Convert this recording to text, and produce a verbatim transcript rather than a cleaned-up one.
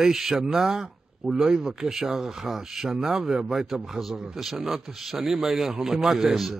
שנה הוא לא יבקש הארכה, שנה והביתה בחזרה. את השנות, השנים האלה אנחנו מכירים. כמעט עשר.